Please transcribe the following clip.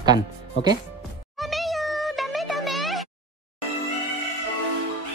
Oke?